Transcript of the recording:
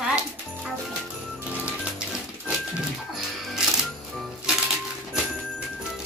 Cut. Okay.